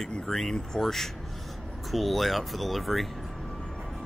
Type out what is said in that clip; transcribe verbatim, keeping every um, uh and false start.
And green Porsche, cool layout for the livery.